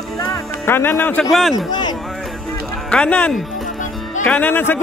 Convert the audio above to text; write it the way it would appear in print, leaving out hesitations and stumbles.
Kanan ng sagwan. Kanan. Kanan ng sagwan.